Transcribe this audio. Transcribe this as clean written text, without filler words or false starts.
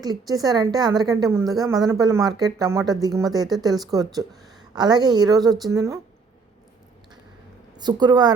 Click చేశారంటే అందరికంటే ముందుగా మదనపల్లి మార్కెట్ టమాటా దిగుమతి అయితే తెలుసుకోవచ్చు. అలాగే ఈరోజు వచ్చింది శుక్రవారం.